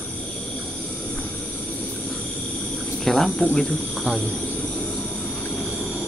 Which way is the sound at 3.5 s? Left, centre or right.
Centre.